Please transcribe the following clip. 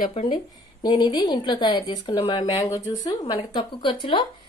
చెప్పండి. నేను ఇది ఇంట్లో తయారు చేసుకున్న మా మ్యాంగో జ్యూస్ మనకి తక్కువ ఖర్చులో.